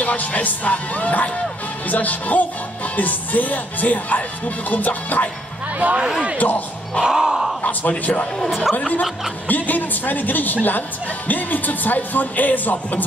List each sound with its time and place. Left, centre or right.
0.0 s music: left
5.8 s speech: right
6.3 s music: left
7.0 s crow: centre
8.0 s music: left
8.5 s speech: centre
9.5 s music: left